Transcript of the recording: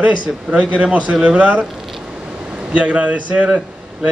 Pero hoy queremos celebrar y agradecer la